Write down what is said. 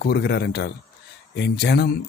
கூறுகிறார் என்றால், என் ஜனம்